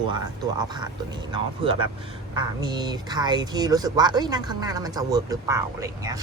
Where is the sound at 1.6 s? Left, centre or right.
Centre.